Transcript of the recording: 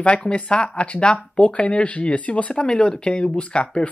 Vai começar a te dar pouca energia. Se você está querendo buscar